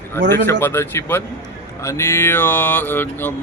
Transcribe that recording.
अध्यक्षपदाची पण आणि.